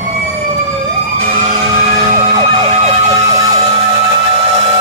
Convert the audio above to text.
(no speech)